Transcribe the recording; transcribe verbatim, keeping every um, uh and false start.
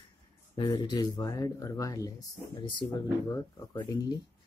Whether it is wired or wireless, the receiver will work accordingly.